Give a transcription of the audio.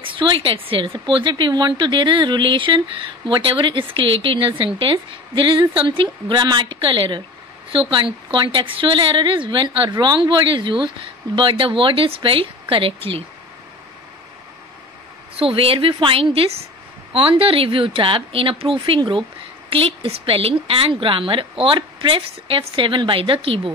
Contextual text error. Suppose that we want to, there is a relation, whatever is created in a sentence, there is something grammatical error. So contextual error is when a wrong word is used but the word is spelled correctly. So where we find this? On the review tab in a proofing group, click spelling and grammar or press F7 by the keyboard.